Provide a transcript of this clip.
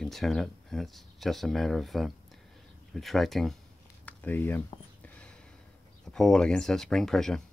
You can turn it, and it's just a matter of retracting the pawl against that spring pressure.